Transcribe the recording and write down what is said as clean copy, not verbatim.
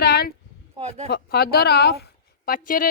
And father of.